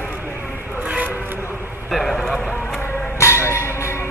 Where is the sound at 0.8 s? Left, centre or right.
Right.